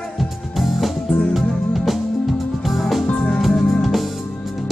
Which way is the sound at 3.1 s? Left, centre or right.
Left.